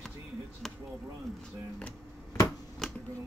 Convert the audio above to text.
16 hits and 12 runs, and they're going to.